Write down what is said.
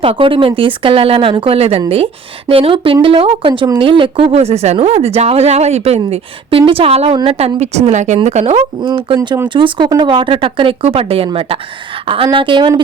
పకోడీ మేము తీసుకెళ్ళాలని అనుకోలేదండి. నేను పిండిలో కొంచెం నీళ్ళు ఎక్కువ పోసేసాను, అది జావ జావ అయిపోయింది. పిండి చాలా ఉన్నట్టు అనిపించింది నాకు, ఎందుకనో కొంచెం చూసుకోకుండా వాటర్ టక్కన ఎక్కువ పడ్డాయి అనమాట. నాకేమనిపించింది.